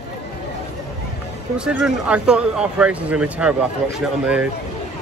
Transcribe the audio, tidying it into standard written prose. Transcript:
Considering I thought the operation was going to be terrible after watching it on the